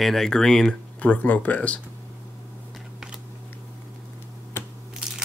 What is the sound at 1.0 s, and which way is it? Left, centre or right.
Speech, left.